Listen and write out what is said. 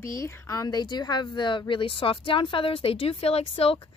They do have the really soft down feathers. They do feel like silk.